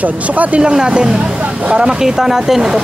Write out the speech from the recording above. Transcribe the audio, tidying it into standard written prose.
Sukatin lang natin para makita natin. Ito.